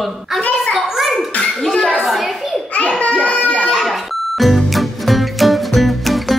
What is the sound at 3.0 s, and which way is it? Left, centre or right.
Speech, left.